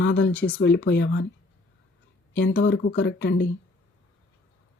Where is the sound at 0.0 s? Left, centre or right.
Left.